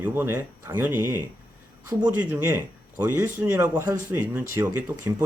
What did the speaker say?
요번에 당연히 후보지 중에 거의 1순위라고 할 수 있는 지역이 또 김포.